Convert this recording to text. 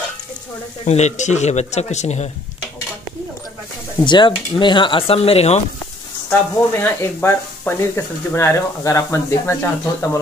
थोड़ा सा ले ठीक है बच्चा, कुछ नहीं है। जब मैं यहाँ असम में रहे हूँ तब हो मैं यहाँ एक बार पनीर के सब्जी बना रहे हूँ। अगर आप मन देखना चाहते हो तो।